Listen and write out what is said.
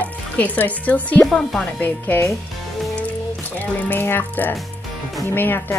Okay, so I still see a bump on it, babe, okay? Yeah, me too. You may have to.